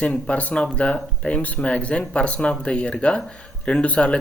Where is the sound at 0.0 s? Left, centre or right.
Left.